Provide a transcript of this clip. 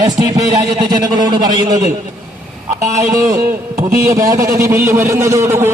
SDPI രാജ്യത്തെ ജനങ്ങളോട് പറയുന്നത്. അതായത് പുതിയ ഭേദഗതി ബില്ല് വരുന്നതോടുകൂടി.